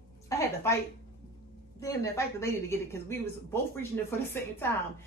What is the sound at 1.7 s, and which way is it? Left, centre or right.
Speech, centre.